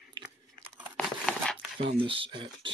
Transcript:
Found this at